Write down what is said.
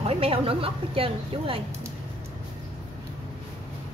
Nổi meo nổi móc hết trơn chú ơi.